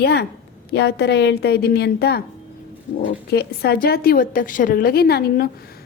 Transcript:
ಯಾವ ಥರ ಹೇಳ್ತಾ ಇದ್ದೀನಿ ಅಂತ? ಓಕೆ, ಸಜಾತಿ ಒತ್ತಕ್ಷರಗಳಿಗೆ ನಾನಿನ್ನು.